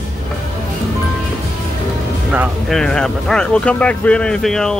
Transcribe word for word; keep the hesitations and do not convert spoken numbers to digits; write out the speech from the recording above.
No, it didn't happen. All right, we'll come back if we had anything else.